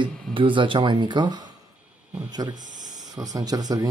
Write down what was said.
Duza cea mai mică. O să încerc să vin.